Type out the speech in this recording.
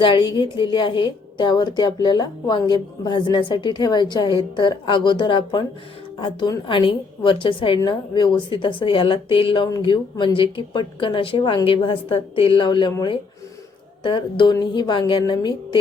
जाळी घेतलेली आहे, त्यावरती आपल्याला वांगे भाजण्यासाठी ठेवायचे आहेत. तर अगोदर आपण आतून आणि वरच्या साईडनं व्यवस्थित असं याला तेल लावून घेऊ, म्हणजे की पटकन असे वांगे भाजतात तेल लावल्यामुळे. तर दोन्हीही वांग्यांना मी तेल